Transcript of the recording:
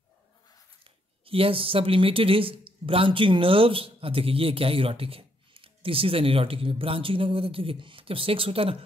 He has sublimated his branching nerves. अब देखिए ये क्या इरोटिक है, this is an erotic. Branching nerve, देखिए जब सेक्स होता है ना।